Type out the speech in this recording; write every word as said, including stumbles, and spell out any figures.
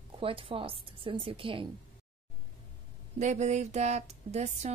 quite fast since you came. They believe that this